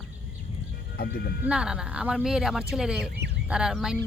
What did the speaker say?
আর দিবেন না না না, আমার মেয়ের আমার ছেলেরে তারা মাইন।